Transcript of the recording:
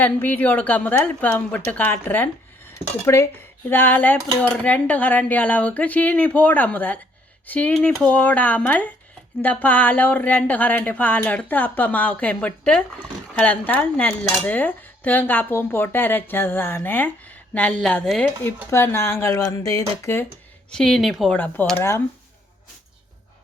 Video எடுக்க முதல் இப்போ விட்டு காட்டுறேன். இப்படி இதால் இப்படி ஒரு 2 கரண்டி அளவுக்கு சீனி போட முதல், சீனி போடாமல் இந்த பாலை ஒரு 2 கரண்டி பால் எடுத்து அப்பமாவுக்கு விட்டு கலந்தால் நல்லது. தேங்காய் பூவும் போட்டு அரைச்சது தானே நல்லது. இப்போ நாங்கள் வந்து இதுக்கு சீனி போட போகிறோம்.